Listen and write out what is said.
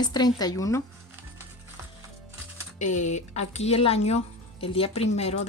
Es 31. Aquí el año, el día primero.